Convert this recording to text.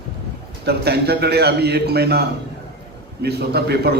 तर त्यांच्याकडे आम्ही एक महिना मी स्वतः पेपर.